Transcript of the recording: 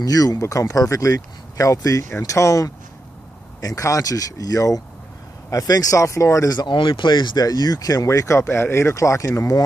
You become perfectly healthy and toned and conscious, yo. I think South Florida is the only place that you can wake up at 8 o'clock in the morning.